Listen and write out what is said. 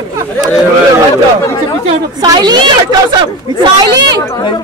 Sayali, Sayali.